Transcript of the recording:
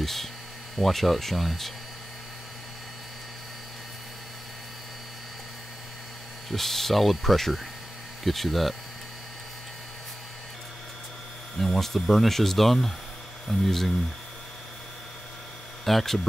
Watch how it shines. Just solid pressure gets you that. And once the burnish is done, I'm using Axe.